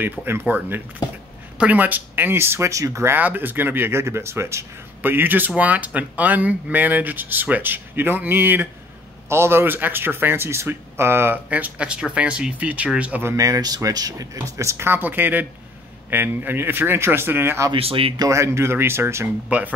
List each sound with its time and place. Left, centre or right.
0.5 s speech: right
2.7 s speech: right
3.2 s speech: right
4.0 s speech: right
5.0 s speech: right
11.3 s speech: right
13.4 s speech: right
14.9 s speech: right
18.2 s speech: right